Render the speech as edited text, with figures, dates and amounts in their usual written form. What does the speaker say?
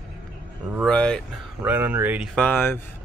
Right under 85.